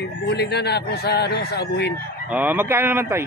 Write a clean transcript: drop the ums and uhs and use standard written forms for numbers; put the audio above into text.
Bulig na ako sa ano, sa Abuhin. Oh, magkano naman, tay?